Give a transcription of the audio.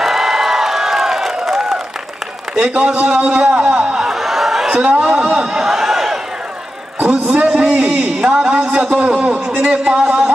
एक और सुनाऊं क्या? सुनाओ। खुद से भी ना मिल सको इतने पास।